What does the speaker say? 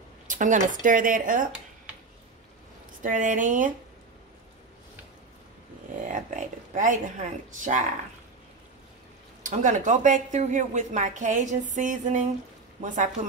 I'm going to stir that up. Stir that in. Yeah, baby, baby, honey, child. I'm going to go back through here with my Cajun seasoning once I put